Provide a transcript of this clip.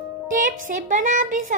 Tape से बना भी सकते।